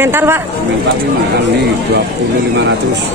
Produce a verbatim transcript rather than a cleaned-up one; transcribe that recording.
Mental, Pak? Mental ini mahal nih, dua puluh lima ratus.